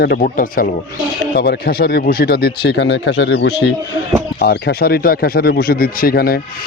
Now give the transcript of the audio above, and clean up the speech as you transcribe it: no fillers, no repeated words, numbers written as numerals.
একটা ভুট্টার ছালবো। তারপরে খেসারির ভুসিটা দিচ্ছি এখানে, খেসারির ভুসি, আর খেসারির ভুসি দিচ্ছি এখানে।